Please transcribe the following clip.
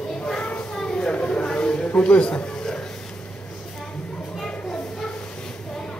Cum este?